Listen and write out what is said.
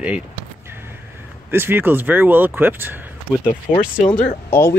8. This vehicle is very well equipped with the 4-cylinder all-wheel